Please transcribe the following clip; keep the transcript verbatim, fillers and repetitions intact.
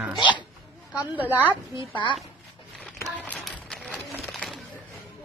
Kam do la, hi pa.